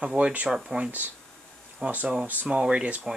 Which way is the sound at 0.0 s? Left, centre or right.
Right.